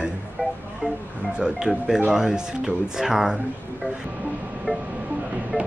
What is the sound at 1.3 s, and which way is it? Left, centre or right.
Speech, centre.